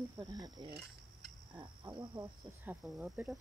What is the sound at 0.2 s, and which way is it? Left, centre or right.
Speech, centre.